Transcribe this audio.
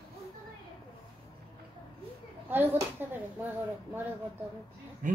丸ごと食べる。丸ごと。